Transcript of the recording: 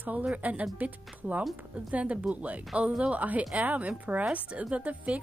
Taller and a bit plump than the bootleg. Although I am impressed that the fake